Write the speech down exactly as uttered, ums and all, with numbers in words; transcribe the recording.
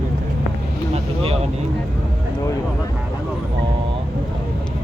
มาถึงเร็ววันนี้ อ๋อ